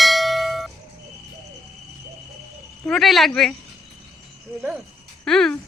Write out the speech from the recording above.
পুরোটাই লাগবে। হ্যাঁ।